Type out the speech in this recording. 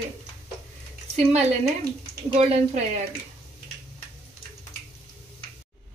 ಸಿಮ್ಮಲ್ಲೇ golden fry ಆಗಲಿ.